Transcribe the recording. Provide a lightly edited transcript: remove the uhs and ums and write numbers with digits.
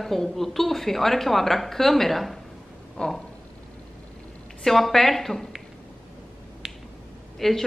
Com o Bluetooth, a hora que eu abro a câmera, ó, se eu aperto, ele tira.